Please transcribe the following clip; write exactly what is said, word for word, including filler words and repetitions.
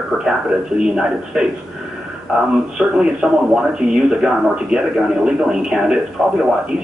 Per capita to the United States. Um, certainly, if someone wanted to use a gun or to get a gun illegally in Canada, it's probably a lot easier.